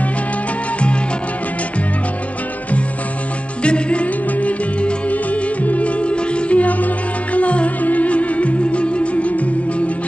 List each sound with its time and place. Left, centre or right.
3.6 s music: left